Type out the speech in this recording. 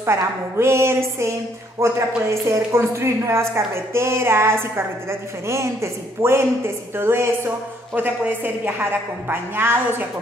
Para moverse, otra puede ser construir nuevas carreteras y carreteras diferentes y puentes y todo eso, otra puede ser viajar acompañados y